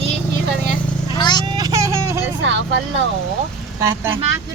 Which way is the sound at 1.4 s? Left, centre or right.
Centre.